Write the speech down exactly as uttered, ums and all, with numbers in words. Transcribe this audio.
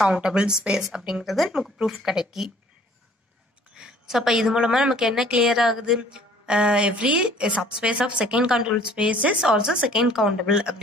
Countable space அப்படிங்கிறது நமக்கு proof கிடைக்கி. So அப்போ இது மூலமாக நமக்கு என்ன கிளியர் ஆகுது? Every subspace of second countable space is also second countable. அப்படி.